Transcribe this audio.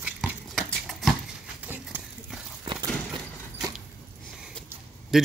Did